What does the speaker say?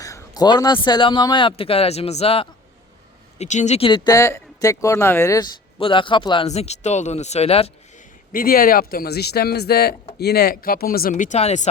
Korna selamlama yaptık aracımıza. İkinci kilitte tek korna verir. Bu da kapılarınızın kilitli olduğunu söyler. Bir diğer yaptığımız işlemimizde yine kapımızın bir tanesi